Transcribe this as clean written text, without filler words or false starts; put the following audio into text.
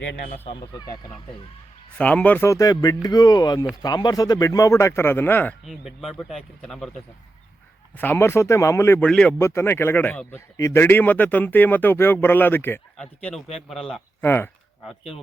ನಾನು ಸಾಂಬಾರ್ ಸೌತೆ ಹಾಕೋಣ ಅಂತ ಇದೀನಿ. ಸಾಂಬಾರ್ ಸೌತೆ ಬೆಡ್ಗೂ, ಸಾಂಬಾರ್ ಸೌತೆ ಬೆಡ್ ಮಾಡ್ಬಿಟ್ಟು ಹಾಕ್ತಾರ ಅದನ್ನ? ಹ್ಞೂ, ಬೆಡ್ ಮಾಡಿಬಿಟ್ಟು ಹಾಕಿದ್ರೆ ಚೆನ್ನಾಗಿ ಬರುತ್ತೆ ಸರ್. ಸಾಂಬಾರ್ ಸೌತೆ ಮಾಮೂಲಿ ಬಳ್ಳಿ ಹಬ್ಬತ್ತಾನೆ ಕೆಳಗಡೆ? ಹಬ್ಬತ್ತೆ. ಈ ದಡಿ ಮತ್ತೆ ತಂತಿ ಮತ್ತೆ ಉಪಯೋಗ ಬರಲ್ಲ ಅದಕ್ಕೆ? ಅದಕ್ಕೇನು ಉಪಯೋಗ ಬರಲ್ಲ. ಅದಕ್ಕೆ.